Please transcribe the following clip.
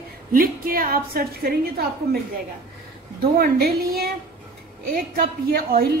लिख के आप सर्च करेंगे तो आपको मिल जाएगा। 2 अंडे लिए हैं, 1 कप ये ऑयल।